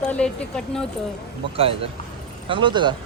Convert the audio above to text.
लय तिखट नव्हतं. मग काय तर चांगलं होतं का?